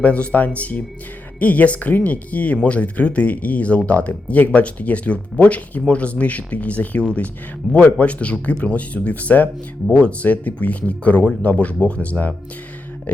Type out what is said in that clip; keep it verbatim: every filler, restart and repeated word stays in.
Бензостанції. І є скрині, які можна відкрити і залутати. Є, як бачите, є слюрп бочки, які можна знищити і захилитись, бо, як бачите, жуки приносять сюди все, бо це типу їхній король, ну або ж бог, не знаю.